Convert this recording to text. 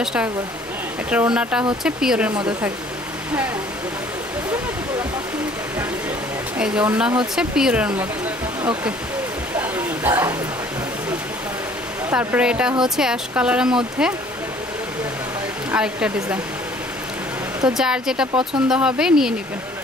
টাকা করে। এটার ওড়নাটা হচ্ছে পিওরের মধ্যে থাকবে। এই যে ওড়না হচ্ছে পিওরের মধ্যে। ওকে, তারপরে এটা হচ্ছে অ্যাশ কালারের মধ্যে আরেকটা ডিজাইন। তো যার যেটা পছন্দ হবে নিয়ে নেবেন।